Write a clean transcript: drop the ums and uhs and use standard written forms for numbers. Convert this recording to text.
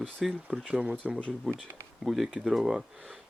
Зусиль, причому це можуть бути будь-які дрова.